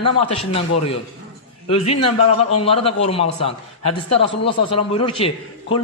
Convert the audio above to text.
Ateşindən qoruyur. Özünlə bərabər onları da qorumalısan. Hədisdə Rasulullah sallallahu əleyhi və səlləm buyurur ki,